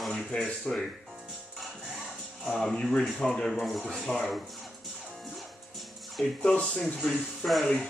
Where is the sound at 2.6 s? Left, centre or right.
Centre.